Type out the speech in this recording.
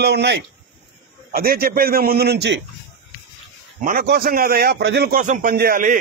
ఉన్నాయి. అదే చెప్పేది మేము ముందు నుంచి. మన కోసం కాదయ్యా, ప్రజల కోసం పనిచేయాలి.